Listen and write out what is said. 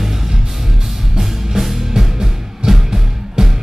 (no speech)